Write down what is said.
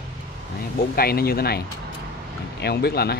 Đấy, 4 cây nó như thế này. Em không biết là nó.